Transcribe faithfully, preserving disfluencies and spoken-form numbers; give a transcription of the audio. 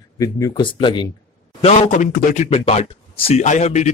with mucus plugging. Now coming to the treatment part. See, I have made it.